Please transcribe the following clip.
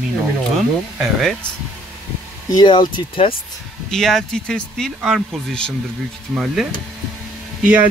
Emin oldun. Oldum. Evet. ELT test. ELT test değil, arm position'dır büyük ihtimalle.